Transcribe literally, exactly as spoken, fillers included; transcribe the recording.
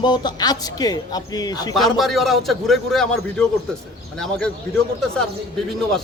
সম্ভবত আজকে আপনি শিকার বারবারই ওরা হচ্ছে ঘুরে ঘুরে আমার ভিডিও করতেছে, মানে আমাকে ভিডিও করতেছে আর বিভিন্ন ভাষায়।